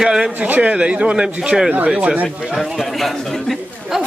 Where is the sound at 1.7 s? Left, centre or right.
Right.